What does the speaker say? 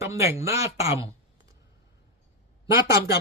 ตำแหน่งหน้าต่ำ หน้าต่ำกับ